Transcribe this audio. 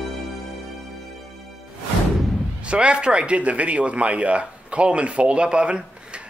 So after I did the video with my Coleman fold-up oven,